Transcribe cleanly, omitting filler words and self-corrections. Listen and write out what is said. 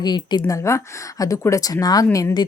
ಇಟ್ಟಿದ್ನಲ್ವ, ಅದು ಕೂಡ ಚೆನ್ನಾಗಿ ನೆಂದಿತ್ತು.